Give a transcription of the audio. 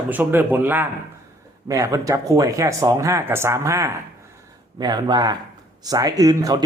ท่านผู้ชมเด้อบนล่าง แม่เพิ่นจับคู่ให้แค่25กับ35แม่เพิ่นว่าสายอื่นเขา